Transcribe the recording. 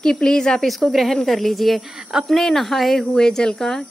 कि प्लीज आप इसको ग्रहण कर लीजिए। अपने नहाए हुए जल का।